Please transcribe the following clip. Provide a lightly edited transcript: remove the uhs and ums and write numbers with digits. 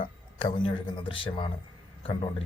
കവിഞ്ഞൊഴുകുന്ന ദൃശ്യമാണ് കണ്ടുകൊണ്ടിരിക്കുന്നത്.